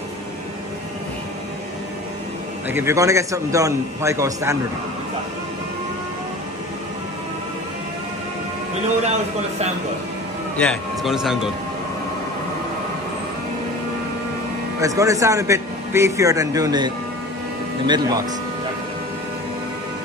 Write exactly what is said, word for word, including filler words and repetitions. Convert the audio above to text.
Like if you're going to get something done, why go standard? Exactly. We know now it's going to sound good. Yeah, it's going to sound good. It's going to sound a bit beefier than doing the, the middle yeah, box. Exactly.